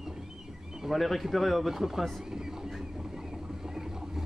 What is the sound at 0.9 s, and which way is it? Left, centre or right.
Speech, centre.